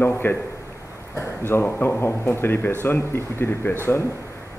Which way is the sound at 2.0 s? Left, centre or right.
Left.